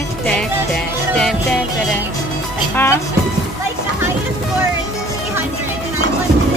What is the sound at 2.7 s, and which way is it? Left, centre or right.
Speech, centre.